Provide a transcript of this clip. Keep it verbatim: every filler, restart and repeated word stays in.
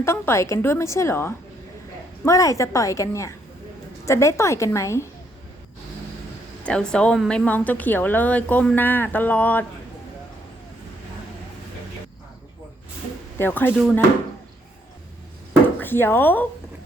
ต้องต่อยกันด้วยไม่ใช่เหรอ เมื่อไหร่จะต่อยกันเนี่ย จะได้ต่อยกันไหม เจ้าส้มไม่มองเจ้าเขียวเลยก้มหน้าตลอด เดี๋ยวค่อยดูนะ เจ้าเขียว